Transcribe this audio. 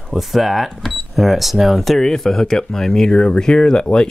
with that. Alright, so now in theory, if I hook up my meter over here, that light